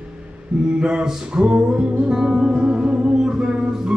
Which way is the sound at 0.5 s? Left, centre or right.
Right.